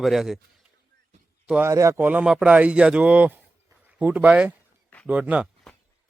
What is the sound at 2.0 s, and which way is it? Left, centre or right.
Speech, right.